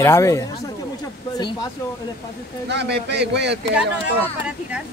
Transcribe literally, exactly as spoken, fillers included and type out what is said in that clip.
Mira, ve. El espacio, el espacio. No, me pegué, güey, el que ya no daba para tirar.